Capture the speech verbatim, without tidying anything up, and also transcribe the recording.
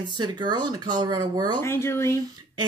City Girl in the Colorado World. Hey, Julie.